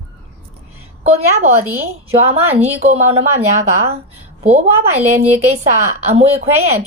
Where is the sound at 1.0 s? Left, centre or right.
Right.